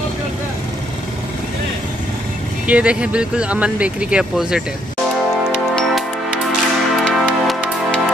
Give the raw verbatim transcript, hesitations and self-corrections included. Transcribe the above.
ये देखें, बिल्कुल अमन बेकरी के अपोजिट है।